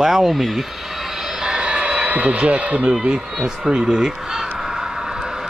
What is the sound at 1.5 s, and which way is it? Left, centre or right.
Vehicle, right.